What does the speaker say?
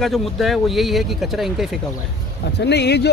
का जो मुद्दा है वो यही है कि कचरा इनका ही फेंका हुआ है। अच्छा, नहीं, ये जो।